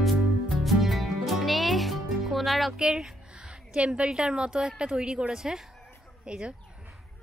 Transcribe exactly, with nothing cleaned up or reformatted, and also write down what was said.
মানে কোনারকের টেম্পলটার মতো একটা তৈরি করেছে, এই যে।